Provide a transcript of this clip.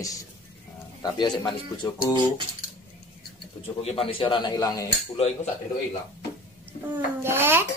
Nah, tapi ya sik manis bojoku. Bojoku ki manis ora ana ilange. Gula iku sak delok ilang. Nggih.